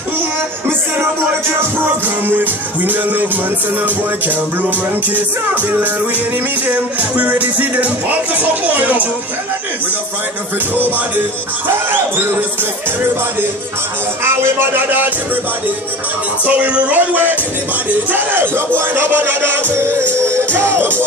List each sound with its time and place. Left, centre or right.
2.2 s music: right
11.6 s music: right
14.2 s speech: right
16.4 s music: right
18.1 s speech: right
20.3 s music: right